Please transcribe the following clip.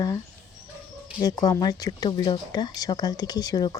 দেখো আমার ছোট্ট ব্লগটা সকাল থেকেই শুরু।